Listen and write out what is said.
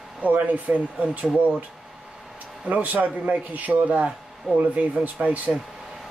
or anything untoward. And also be making sure they're all of even spacing.